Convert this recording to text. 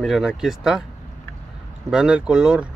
Miren, aquí está. Vean el color.